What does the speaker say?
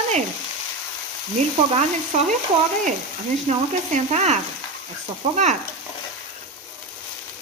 Nele. Milho fogado, a gente só refoga ele. A gente não acrescenta água, é só fogado.